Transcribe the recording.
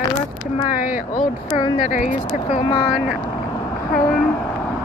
I left my old phone that I used to film on home.